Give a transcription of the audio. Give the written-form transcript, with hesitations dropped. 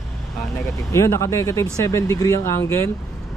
Negative. Yun, naka negative 7 degree ang angle.